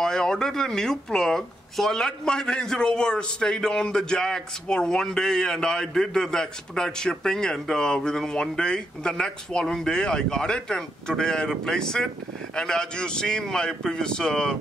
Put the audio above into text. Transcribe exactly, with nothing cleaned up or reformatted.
I ordered a new plug. So I let my Range Rover stay on the jacks for one day, and I did the expedite shipping, and uh, within one day, the next following day I got it, and today I replace it. And as you've seen my previous uh,